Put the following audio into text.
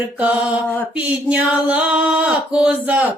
Підняла козака.